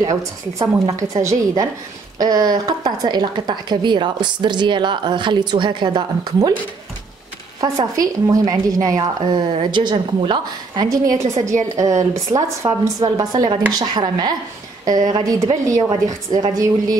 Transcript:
عاودت غسلتها، المهم نقيتها جيدا، قطعتها إلى قطع كبيرة، والصدر ديالها خليته هكذا مكمول. فصافي. المهم عندي هنايا دجاجه مكموله، عندي هنايا ثلاثة ديال البصلات. فبالنسبه للبصل اللي غادي نشحرها معاه غادي يدبل ليا وغادي يولي.